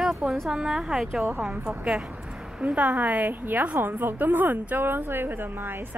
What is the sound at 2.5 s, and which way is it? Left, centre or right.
A woman's voice, right.